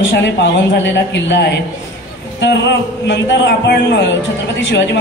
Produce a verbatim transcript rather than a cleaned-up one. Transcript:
स्पर्शाने पावन झालेला किल्ला आहे. तर नंतर आपण छत्रपती शिवाजी.